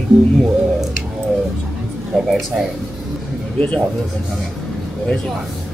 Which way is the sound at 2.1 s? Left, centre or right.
Centre.